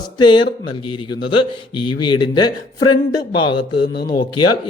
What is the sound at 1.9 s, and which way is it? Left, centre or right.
A man's voice, centre.